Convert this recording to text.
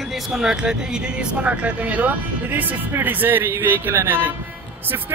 తీసుకున్నట్లయితే మీరు ఇది స్విఫ్ట్ డిజైర్. ఈ వెహికల్ అనేది స్విఫ్ట్.